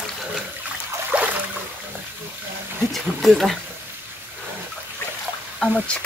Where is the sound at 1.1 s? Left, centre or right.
Right.